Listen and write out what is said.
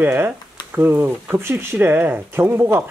그 급식실에 경보가.